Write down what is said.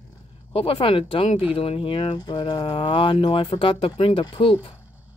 Hope I find a dung beetle in here, but, no, I forgot to bring the poop.